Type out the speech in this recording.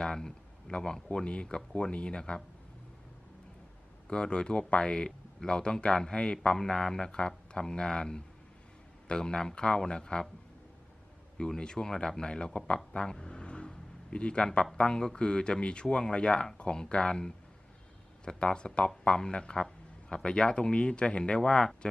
การระหว่างขั้วนี้กับขั้วนี้นะครับ ก็โดยทั่วไปเราต้องการให้ปั๊มน้ำนะครับทำงาน เติมน้ำเข้านะครับ อยู่ในช่วงระดับไหนเราก็ปรับตั้ง วิธีการปรับตั้งก็คือจะมีช่วงระยะของการ start stop ปั๊มนะครับครับระยะตรงนี้จะเห็นได้ว่าจะ